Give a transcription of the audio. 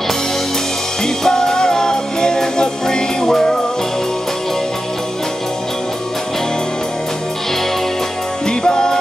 Keep on rocking in the free world. Keep on.